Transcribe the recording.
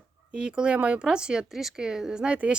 І коли я маю працю, я трішки, знаєте, я